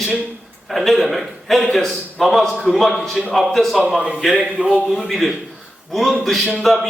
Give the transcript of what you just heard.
İçin yani ne demek? Herkes namaz kılmak için abdest almanın gerekli olduğunu bilir. Bunun dışında bir